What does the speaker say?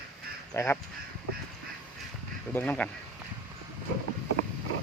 ไปครับ ไปเบิ่งนำกัน